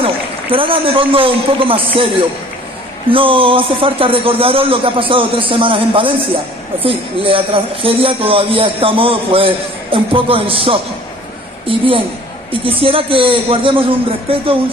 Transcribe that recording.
Pero ahora me pongo un poco más serio. No hace falta recordaros lo que ha pasado 3 semanas en Valencia. En fin, la tragedia todavía estamos pues un poco en shock. Y bien, y quisiera que guardemos un respeto, un